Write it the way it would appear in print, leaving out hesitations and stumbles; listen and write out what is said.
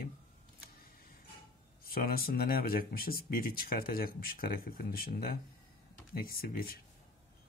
Sonrasında ne yapacakmışız? 1'i çıkartacakmış karekökün dışında. Eksi 1.